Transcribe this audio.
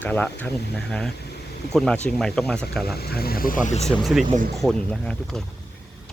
การะท่านนะฮะทุกคนมาเชียงใหม่ต้องมาสักการะท่านนะเพื่อความเป็นเสริมสิริมงคลนะฮะทุกคน